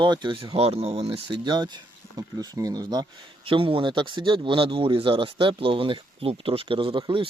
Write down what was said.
Ось гарно вони сидять, ну, плюс-мінус. Да? Чому вони так сидять? Бо на дворі зараз тепло, у них клуб трошки розрахлився.